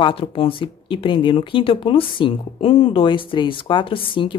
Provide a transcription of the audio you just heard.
4 pontos e prender no quinto, eu pulo 5. 1, 2, 3, 4, 5 e